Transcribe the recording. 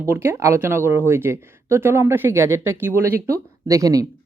সম্পর্কে আলোচনা করা হয়েছে। তো চলো আমরা সেই গ্যাজেটটা কী বলেছি একটু দেখে নিই।